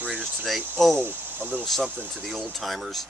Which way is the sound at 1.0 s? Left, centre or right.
Right.